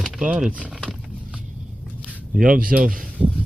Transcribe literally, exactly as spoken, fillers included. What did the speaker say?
Перець. Я взяв.